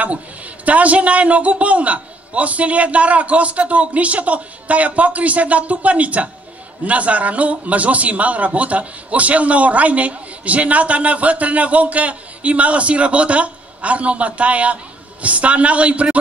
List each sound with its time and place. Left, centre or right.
0.7 s a man's voice: right